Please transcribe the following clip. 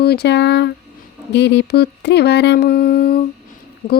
పూజ గిరిపుత్రి వరము.